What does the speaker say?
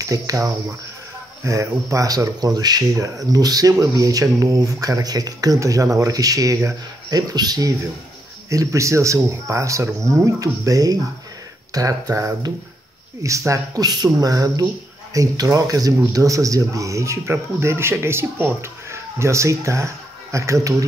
Que ter calma. O pássaro, quando chega no seu ambiente, é novo, o cara quer que canta já na hora que chega. É impossível. Ele precisa ser um pássaro muito bem tratado, estar acostumado em trocas e mudanças de ambiente para poder ele chegar a esse ponto de aceitar a cantoria.